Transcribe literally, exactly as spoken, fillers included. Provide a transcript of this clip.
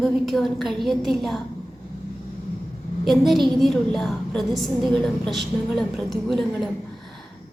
അനുഭവിക്കുവാൻ കഴിയത്തില്ല എന്ന രീതിയിലുള്ള പ്രതിസന്ധികളും പ്രശ്നങ്ങളും പ്രതികൂലങ്ങളും.